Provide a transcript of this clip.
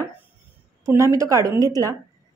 पुन्हा मी तो काढून घेतला.